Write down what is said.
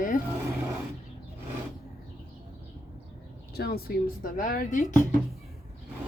Can suyumuzu da verdik.